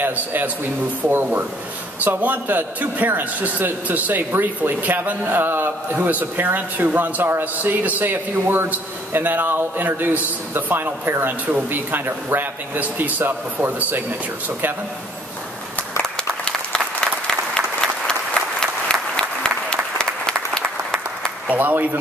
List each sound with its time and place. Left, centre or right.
0.0 s speech: right
2.0 s a man's voice: right
16.0 s applause: centre
21.5 s speech: right